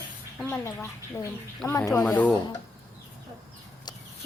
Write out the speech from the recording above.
น้ำมันอะไรวะลืมน้ำมันถั่ว มาดู เหลืองครับ